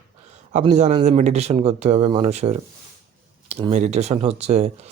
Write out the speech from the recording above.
আপনি জানেন যে মেডিটেশন করতে হবে মানুষের। মেডিটেশন হচ্ছে।